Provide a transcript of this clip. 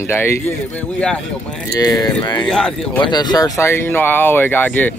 Day. Yeah, man, we out here, man. Yeah, man. We out here, What that shirt say? You know, I always gotta get.